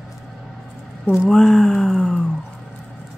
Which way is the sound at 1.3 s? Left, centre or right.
Centre.